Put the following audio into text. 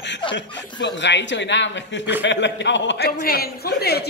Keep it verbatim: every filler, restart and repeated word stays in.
Phượng gáy trời nam này lệch nhau. Trông hèn không thể.